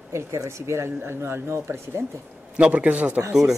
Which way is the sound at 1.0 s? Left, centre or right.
Right.